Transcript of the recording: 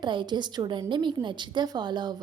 Try చేసి చూడండి, మీకు నచ్చితే ఫాలో అవ్వండి.